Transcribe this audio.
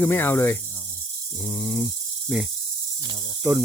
คือไม่เอาเลย ไม่เอา อืมนี่ ไม่เอาก็ ต้น